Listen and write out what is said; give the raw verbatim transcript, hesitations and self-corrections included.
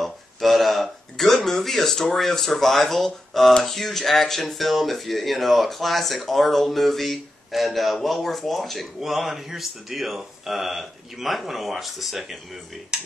But uh, good movie, a story of survival, uh, huge action film, if you, you know, a classic Arnold movie, and uh, well worth watching. Well, and here's the deal. Uh, you might want to watch the second movie.